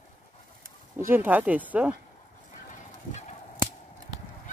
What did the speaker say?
이젠 다 됐어.